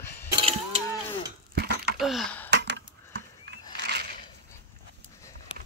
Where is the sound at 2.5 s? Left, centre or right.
Right.